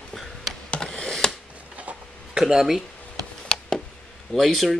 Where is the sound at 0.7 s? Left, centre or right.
Centre.